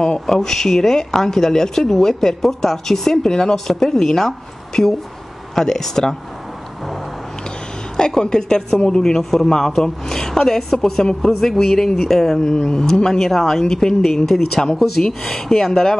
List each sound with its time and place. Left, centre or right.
0.3 s a woman's voice: centre
8.2 s a woman's voice: centre
12.7 s a woman's voice: centre